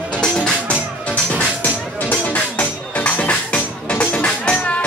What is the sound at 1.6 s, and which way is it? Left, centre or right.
Music, left.